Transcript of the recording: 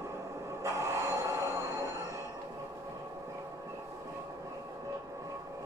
(no speech)